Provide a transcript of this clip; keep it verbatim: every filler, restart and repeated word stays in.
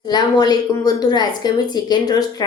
আসসালামু আলাইকুম বন্ধুরা, আজকে আমি চিকেন রোস্ট।